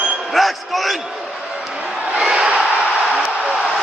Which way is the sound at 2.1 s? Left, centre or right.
Centre.